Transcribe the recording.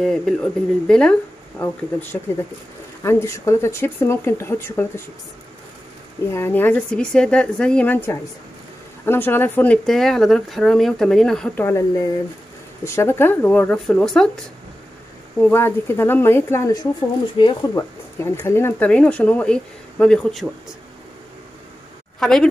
بالبلبلة أو كده بالشكل ده كده. عندي شوكولاتة شيبس، ممكن تحطي شوكولاتة شيبس، يعني عايزه تسيبيه ساده زي ما انت عايزه. أنا مشغله الفرن بتاعي على درجه حرارة 180، هحطه على الشبكة اللي هو الرف الوسط، وبعد كده لما يطلع نشوفه، هو مش بياخد وقت، يعني خلينا متابعينه عشان هو إيه ما بياخدش وقت. حبايبي.